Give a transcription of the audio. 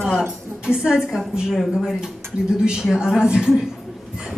Писать, как уже говорили предыдущие ораторы,